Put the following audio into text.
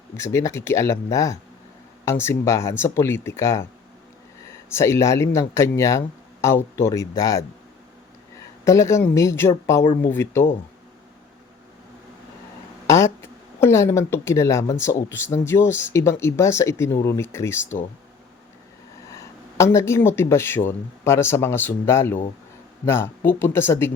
Ibig sabihin, nakikialam na ang simbahan sa politika sa ilalim ng kanyang autoridad. Talagang major power move ito. At wala naman itong kinalaman sa utos ng Diyos. Ibang-iba sa itinuro ni Kristo. Ang naging motibasyon para sa mga sundalo na pupunta sa